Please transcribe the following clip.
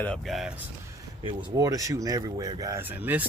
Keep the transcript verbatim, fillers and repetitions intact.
Up, guys. It was water shooting everywhere, guys. And this